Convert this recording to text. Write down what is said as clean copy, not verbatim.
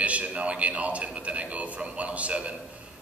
Mission, now I gain Alton, but then I go from 107.